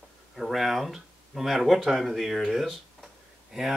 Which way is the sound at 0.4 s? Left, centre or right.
Centre.